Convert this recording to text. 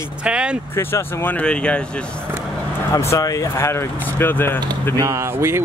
10. Chris Johnson won already, guys. Just, I'm sorry, I had to spill the beans. Nah, we